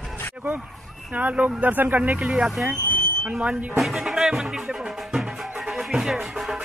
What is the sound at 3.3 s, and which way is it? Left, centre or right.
Speech, right.